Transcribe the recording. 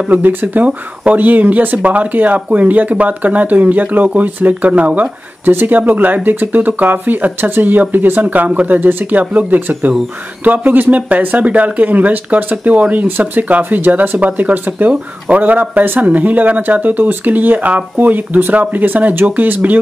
आप लोग देख सकते हो। और ये इंडिया से बाहर के, आपको इंडिया की बात करना है तो इंडिया के लोगों को ही सिलेक्ट करना होगा। जैसे कि आप लोग लाइव देख सकते हो तो काफ़ी अच्छा से ये एप्लीकेशन काम करता है, जैसे कि आप लोग देख सकते हो। तो आप लोग इसमें पैसा भी डाल के इन्वेस्ट कर सकते हो और इन सबसे काफ़ी ज़्यादा से बातें कर सकते हो। और अगर आप पैसा नहीं लगाना चाहते हो तो उसके लिए आपको एक दूसरा एप्लीकेशन है जो कि इस वीडियो।